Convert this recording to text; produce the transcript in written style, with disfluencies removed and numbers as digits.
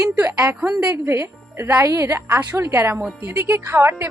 কিন্তু এখন দেখবে রাইয়ের আসল কেরামতি। এদিকে খাওয়ার।